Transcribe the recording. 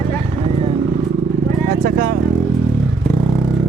Ayan. At saka.